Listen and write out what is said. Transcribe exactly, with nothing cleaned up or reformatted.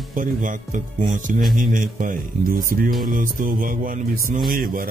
परिभाग तक पहुंचने ही नहीं पाए। दूसरी ओर दोस्तों भगवान विष्णु ही।